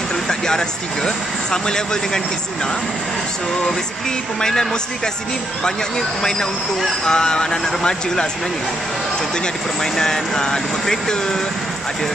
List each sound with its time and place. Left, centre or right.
0.1 s speech: centre
4.4 s speech: centre
9.8 s speech: centre